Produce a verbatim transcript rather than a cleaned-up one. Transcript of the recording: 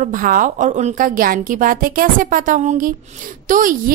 भाव और उनका ज्ञान की बातें कैसे पता होंगी? तो ये।